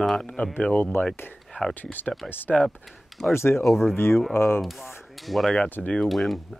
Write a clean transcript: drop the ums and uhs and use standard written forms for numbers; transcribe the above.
Not a build like how to step by step, largely an overview of what I got to do when